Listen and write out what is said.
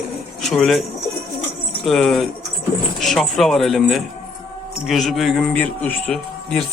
Şöyle şafra var elimde. Gözü büyüğün bir üstü. Bir.